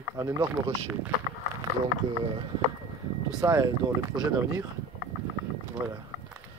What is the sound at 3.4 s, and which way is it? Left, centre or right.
Speech, centre.